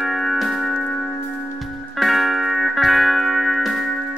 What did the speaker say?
(no speech)